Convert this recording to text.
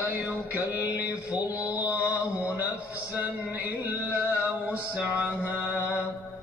يكلف الله نفسا إلا وسعها.